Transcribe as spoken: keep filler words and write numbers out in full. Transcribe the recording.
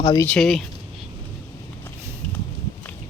આવી છે.